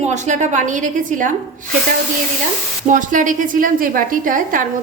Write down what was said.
মশলাটা বানিয়ে রেখেছিলাম সেটাও দিয়ে দিলাম। মশলা রেখেছিলাম যে বাটিটায় তার মধ্যে।